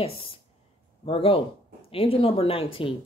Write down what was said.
Yes, Virgo, angel number 19.